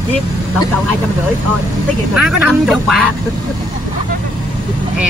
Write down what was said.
Chiếc tổng cộng 250 thôi, tiết kiệm được có 50 bạc.